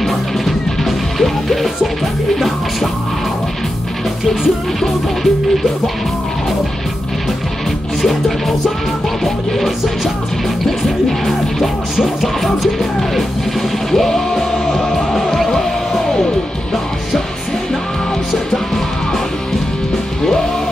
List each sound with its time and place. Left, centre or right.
0.0 s music: centre
8.0 s music: centre
13.1 s music: centre
15.5 s music: centre